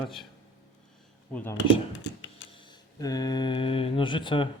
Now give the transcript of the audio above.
Uda mi się. Nożyce.